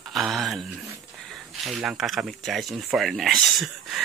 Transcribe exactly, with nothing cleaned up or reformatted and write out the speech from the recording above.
An. May langka kami guys, in fairness.